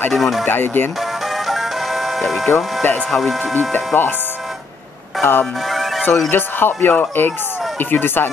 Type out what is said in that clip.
I didn't want to die again. There we go. That is how we beat that boss. So you just hop your eggs if you decide.